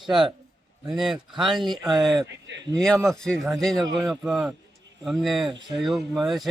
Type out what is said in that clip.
Sir અને ખાણ નિયામક શ્રી ગાંધીનગરનો પણ અમને સહયોગ મળે છે.